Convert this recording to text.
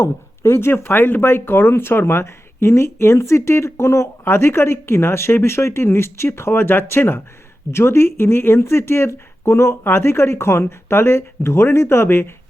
এই যে filed by করণ শর্মা, ইনি এনসিটির কোনো আধিকারিক কিনা সেই বিষয়টি নিশ্চিত হওয়া যাচ্ছে না। যদি ইনি এনসিটি এর কোনো আধিকারিক হন, তাহলে ধরে নিতে হবে।